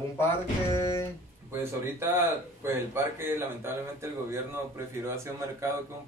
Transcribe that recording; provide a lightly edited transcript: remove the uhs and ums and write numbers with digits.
¿Un parque? Pues ahorita, pues el parque, lamentablemente el gobierno prefirió hacer un mercado que un